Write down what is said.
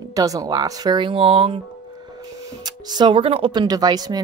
doesn't last very long. So we're going to open Device